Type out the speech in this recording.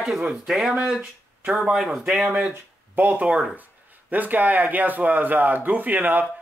Package was damaged, turbine was damaged, both orders. This guy, I guess, was goofy enough.